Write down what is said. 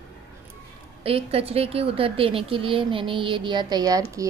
एक कचरे के उधर देने के लिए मैंने ये दिया तैयार किए।